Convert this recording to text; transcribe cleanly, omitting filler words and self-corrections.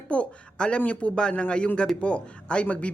Po, alam niyo po ba na ngayong gabi po ay magbibigay